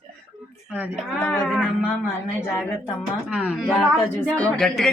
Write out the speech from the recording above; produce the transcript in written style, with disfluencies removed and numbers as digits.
అది. వదినమ్మ, మా అన్నయ్య జాగ్రత్త అమ్మ, జాగ్రత్త చూసుకో. గట్టిగా.